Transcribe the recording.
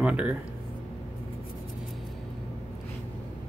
Wonder.